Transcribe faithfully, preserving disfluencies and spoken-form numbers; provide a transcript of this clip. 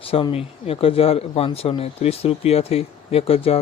સમી એક હજાર પાંચસો ને ત્રીસ રૂપિયાથી એક હજાર.